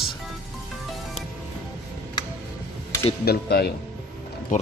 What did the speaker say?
Seatbelt tayo.